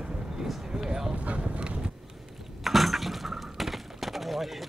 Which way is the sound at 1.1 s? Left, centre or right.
Right.